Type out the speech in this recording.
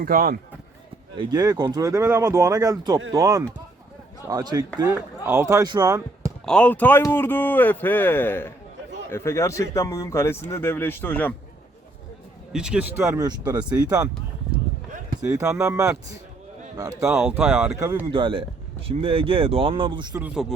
Kaan. Ege kontrol edemedi ama Doğan'a geldi top. Doğan sağa çekti. Altay şu an. Altay vurdu Efe. Efe gerçekten bugün kalesinde devleşti hocam. Hiç geçit vermiyor şutlara. Seyitan. Seyitan'dan Mert. Mert'ten Altay, harika bir müdahale. Şimdi Ege Doğan'la buluşturdu topu.